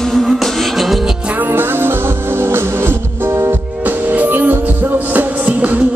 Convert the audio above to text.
And when you count my money, you look so sexy to me.